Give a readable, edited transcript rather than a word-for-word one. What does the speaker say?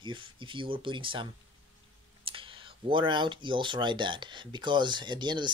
If you were putting some water out, you also write that, because at the end of the